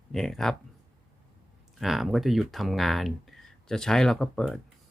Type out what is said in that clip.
เนี่ยครับ มันก็จะหยุดทำงาน จะใช้เราก็เปิด